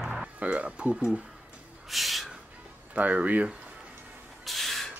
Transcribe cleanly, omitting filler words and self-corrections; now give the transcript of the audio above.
I got a poo-poo. Diarrhea.